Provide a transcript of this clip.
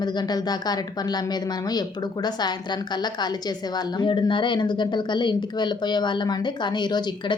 గంటల దాకా అరటి పండ్లు అమ్మేది మనము. ఎప్పుడు కూడా సాయంత్రానికల్లా ఖాళీ చేసేవాళ్ళం. 7:30 8 గంటల కల్లా ఇంటికి వెళ్ళిపోయే వాళ్ళం అండి. కానీ ఈ రోజు ఇక్కడే.